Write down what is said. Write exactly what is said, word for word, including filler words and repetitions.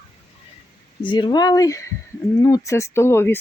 Зірвали. Ну, це столові.